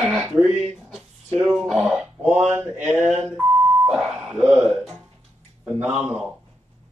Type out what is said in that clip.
3, 2, 1, and good. Phenomenal.